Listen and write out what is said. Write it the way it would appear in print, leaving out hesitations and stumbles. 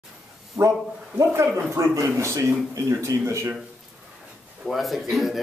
Rob, what kind of improvement have you seen in your team this year? Well, I think in